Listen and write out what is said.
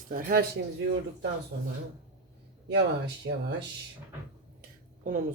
Her şeyimizi yoğurduktan sonra yavaş yavaş unumuzu